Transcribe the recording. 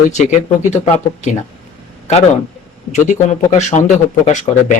ওই চেকের প্রকৃত প্রাপক কিনা। কারণ যদি কোনো প্রকার সন্দেহ প্রকাশ করে ব্যাংক।